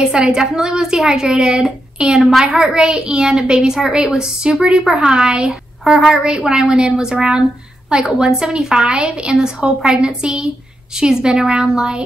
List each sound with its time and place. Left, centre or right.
0.0 s a woman's voice: centre